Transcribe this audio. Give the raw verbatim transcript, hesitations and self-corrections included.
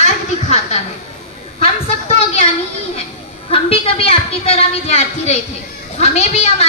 मार्ग दिखाता है। हम सब तो अज्ञानी ही हैं, हम भी कभी आपकी तरह विद्यार्थी रहे थे, हमें भी हमारे।